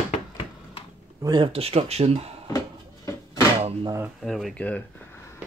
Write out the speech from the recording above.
We have destruction. Oh no, here we go.